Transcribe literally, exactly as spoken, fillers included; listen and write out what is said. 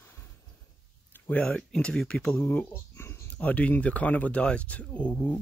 where I interview people who are doing the carnivore diet or who